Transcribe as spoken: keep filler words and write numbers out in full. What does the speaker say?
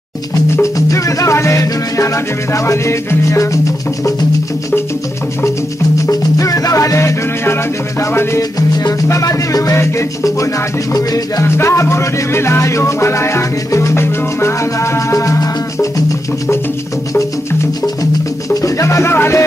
Dibi sawale dunuya la, dibi sawale dunuya. Dibi sawale dunuya la, dibi sawale dunuya. Sama dibi weke, bona dibi weja. Kaburu dibi la yo wala ya ke dibi dibi mala. Jama sawale.